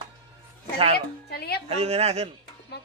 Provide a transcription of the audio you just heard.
ชาลีฟชาลีฟ ชาลีฟเงยหน้าขึ้น มอง